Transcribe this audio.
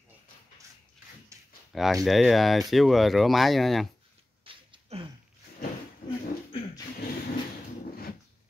Rồi để xíu rửa máy nữa nha.